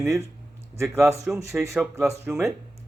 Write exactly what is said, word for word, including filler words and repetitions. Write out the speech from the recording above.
যে ক্লাসরুম, সেই সব ক্লাসরুমে।